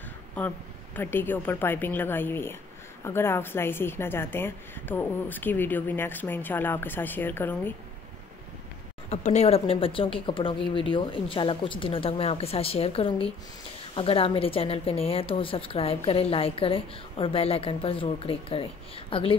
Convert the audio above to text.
और पट्टी के ऊपर पाइपिंग लगाई हुई है। अगर आप सिलाई सीखना चाहते हैं तो उसकी वीडियो भी नेक्स्ट मैं इंशाल्लाह आपके साथ शेयर करूँगी। अपने और अपने बच्चों के कपड़ों की वीडियो इंशाल्लाह कुछ दिनों तक मैं आपके साथ शेयर करूँगी। अगर आप मेरे चैनल पर नए हैं तो सब्सक्राइब करें, लाइक करें और बेल आइकन पर ज़रूर क्लिक करें। अगली।